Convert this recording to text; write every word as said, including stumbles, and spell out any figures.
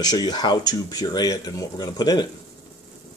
Show you how to puree it and what we're gonna put in it.